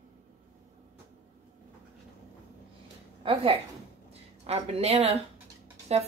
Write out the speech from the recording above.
Okay, our banana stuff.